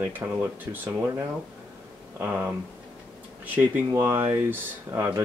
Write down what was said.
They kind of look too similar now. Shaping wise,